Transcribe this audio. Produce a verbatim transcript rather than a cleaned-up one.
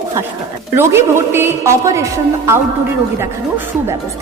হাসপাতাল। রোগী ভর্তি, অপারেশন, আউটডোরে রোগী দেখানোর সুব্যবস্থা।